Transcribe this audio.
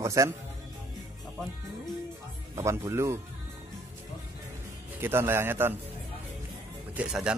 Persen? 80. 80. Kita layangnya, Ton. Becik sajan.